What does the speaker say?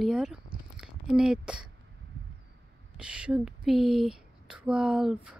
And it should be 12.